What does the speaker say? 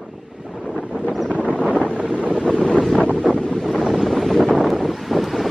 (no speech)